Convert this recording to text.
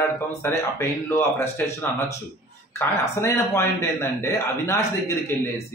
సరే ఆ పెయిన్లో ఆ ఫ్రస్ట్రేషన్ అనొచ్చు, కానీ అసలైన పాయింట్ ఏంటంటే అవినాష్ దగ్గరికి వెళ్ళేసి.